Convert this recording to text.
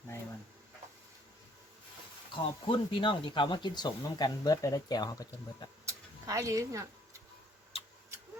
ในมัน ขอบคุณพี่น้องที่เขามากินสมน้ำกันเบิร์ดได้แจวเขาก็จนเบิร์ดอะ ขายดีเนาะ.